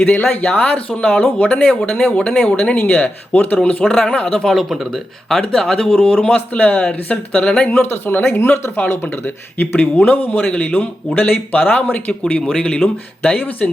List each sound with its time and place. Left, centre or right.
0.0 s a man's voice: left
4.7 s speech: centre
5.3 s a man's voice: centre; by 6.8 s left
7.3 s speech: centre
7.7 s a man's voice: left
12.2 s a man's voice: centre; by 13.7 s left